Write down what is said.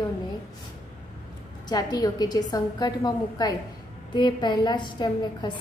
જાતિઓ કે જે સંકટમાં મુકાય તે પહેલાં જ તેમને.